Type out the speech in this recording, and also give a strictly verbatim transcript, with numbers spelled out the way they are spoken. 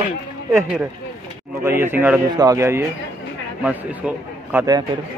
ए रे हम लोग का ये सिंगाड़ा जूस का आ गया, ये मस्त इसको खाते हैं फिर।